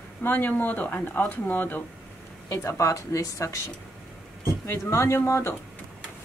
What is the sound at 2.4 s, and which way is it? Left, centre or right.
Speech, left.